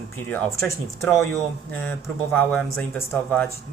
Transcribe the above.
Period, o, wcześniej w Troju próbowałem zainwestować.